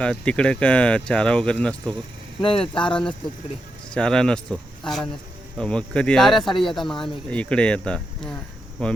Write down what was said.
तिकडे का चारा वगैरे नसतो का? नाही नाही, चारा नसतो तिकडे. चारा नसतो. चारा नसतो. मग कधी चाऱ्यासाठी येतात मग आम्ही इकडे. इकडे येता? हा. मग.